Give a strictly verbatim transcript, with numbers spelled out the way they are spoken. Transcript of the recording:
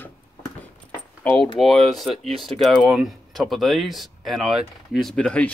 Old wires that used to go on top of these, and I used a bit of heat.